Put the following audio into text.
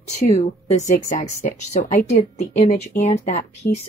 to the zigzag stitch. So I did the image and that piece